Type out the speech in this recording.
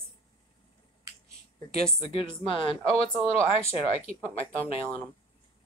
Your guess is as good as mine. Oh, it's a little eyeshadow. I keep putting my thumbnail in them.